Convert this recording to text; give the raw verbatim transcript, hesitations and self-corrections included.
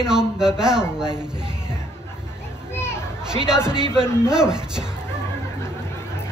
On the bell lady. She doesn't even know it.